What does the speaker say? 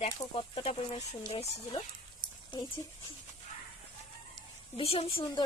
দেখো কতটা পরিমাণ সুন্দর এসেছিল, এই যে ভীষণ সুন্দর।